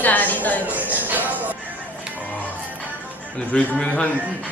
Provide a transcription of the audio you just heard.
가 리더입니다. 아, 아니 저희 그러면 한.